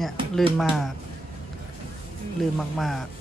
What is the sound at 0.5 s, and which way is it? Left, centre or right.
Speech, centre.